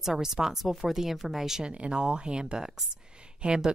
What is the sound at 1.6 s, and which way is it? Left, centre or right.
A woman's voice, right.